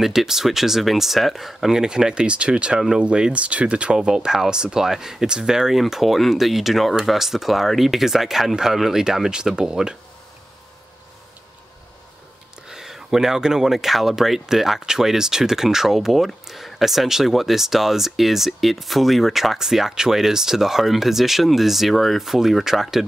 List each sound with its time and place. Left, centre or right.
0.0 s speech: centre
1.7 s speech: right
2.2 s speech: right
4.8 s speech: centre
5.8 s speech: centre
9.3 s speech: right
12.6 s speech: centre
19.6 s speech: centre